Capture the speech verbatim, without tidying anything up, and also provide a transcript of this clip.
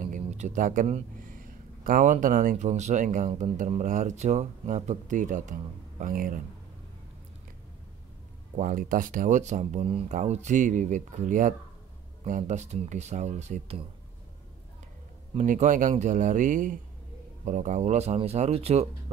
Kangge mujudaken kawontenaning bangsa ingkang tentrem raharja ngabekti dhateng Pangeran. Kualitas Daud sampun kauji wiwit Goliat ngantos dumugi Saul seda. Menika ingkang jalari para kawula sami sarujuk.